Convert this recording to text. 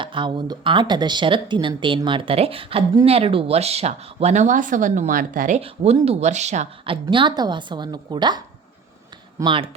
ಆ ಒಂದು ಆಟದ ಷರತ್ತಿನಂತೆ ಏನು ಮಾಡ್ತಾರೆ, 12 ವರ್ಷ ವನವಾಸವನ್ನು ಮಾಡ್ತಾರೆ, 1 ವರ್ಷ ಅಜ್ಞಾತವಾಸವನ್ನು ಕೂಡ ಮಾಡ್ತಾರೆ.